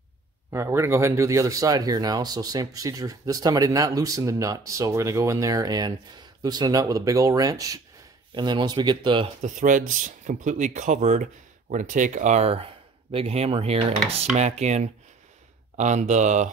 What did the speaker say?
All right, we're gonna go ahead and do the other side here now. So same procedure. This time I did not loosen the nut. So we're gonna go in there and loosen the nut with a big old wrench. And then once we get the threads completely covered, we're gonna take our big hammer here and smack in on the